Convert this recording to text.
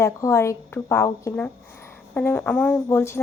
দেখো আর একটু পাও কিনা। মানে আমার বলছিলাম।